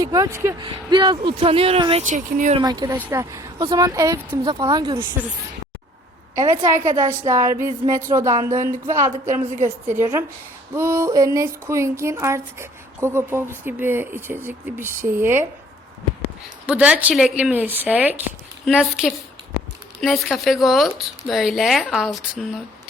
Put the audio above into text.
Çekmem çünkü biraz utanıyorum ve çekiniyorum arkadaşlar. O zaman eve gittiğimizde falan görüşürüz. Evet arkadaşlar, biz metrodan döndük ve aldıklarımızı gösteriyorum. Bu Nesquik'in artık Coco Pops gibi içecekli bir şeyi. Bu da çilekli milkshake. Nescafe Gold böyle altınlı.